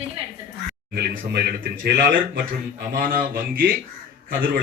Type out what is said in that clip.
சம்மேளனத்தின் செயலாளர் மற்றும் அமானா வங்கி கதிர்வ.